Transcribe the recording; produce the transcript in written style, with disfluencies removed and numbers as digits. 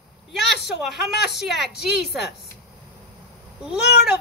Yahshua HaMashiach, Jesus, Lord of